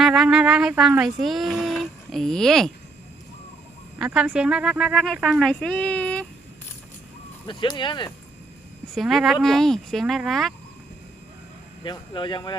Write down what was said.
น่ารักน่ารักให้ฟังหน่อยสิ เอ๋ เอาทำเสียงน่ารักน่ารักให้ฟังหน่อยสิ มันเสียงอย่างนี้เนี่ย เสียงน่ารักไง เสียงน่ารัก ยังเรายังไม่ได้